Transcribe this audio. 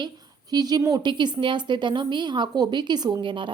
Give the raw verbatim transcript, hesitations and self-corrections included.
ही जी मोठी किसणी असते त्यानं मी हा कोबी किसवून घेणार आहे.